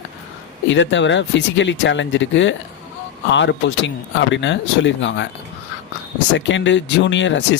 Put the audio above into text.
இதை தவிர ஃபிசிக்கலி சேலஞ்சுக்கு ஆறு போஸ்டிங் அப்படின்னு சொல்லியிருக்காங்க. Second junior.